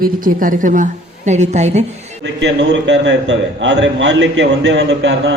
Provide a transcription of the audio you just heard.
ವೇದಿಕೆ ಕಾರ್ಯಕ್ರಮ ನಡೀತಾ ಇದೆ. ಅದಕ್ಕೆ 100 ಕಾರಣ ಇರ್ತವೆ, ಆದ್ರೆ ಮಾಡ್ಲಿಕ್ಕೆ ಒಂದೇ ಒಂದು ಕಾರಣ.